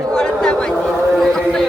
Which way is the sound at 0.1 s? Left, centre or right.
Centre.